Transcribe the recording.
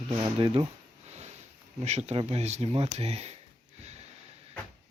До ради йду, тому що треба і знімати. І